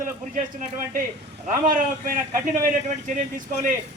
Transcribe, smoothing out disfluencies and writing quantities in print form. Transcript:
గురి చేస్తున్నటువంటి రామారావు పైన కఠినమైనటువంటి చర్యలు తీసుకోవాలి.